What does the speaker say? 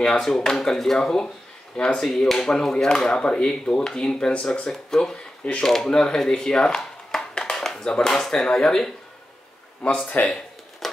यहाँ से ओपन कर लिया हो, यहाँ से ये ओपन हो गया। यहाँ पर 1 2 3 पेन्स रख सकते हो। ये शार्पनर है, देखिए यार ज़बरदस्त है ना यार, ये मस्त है।